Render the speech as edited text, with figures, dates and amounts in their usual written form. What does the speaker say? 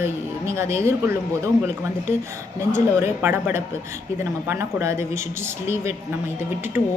நீங்கள் அதை எதிர்கொள்ளும் போதோ உங்களுக்கு வந்துட்டு நெஞ்சில் ஒரே படபடப்பு, இதை நம்ம பண்ணக்கூடாது, we should just leave it, நம்ம இதை விட்டுட்டு.